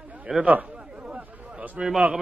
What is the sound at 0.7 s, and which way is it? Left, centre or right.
Chatter, right.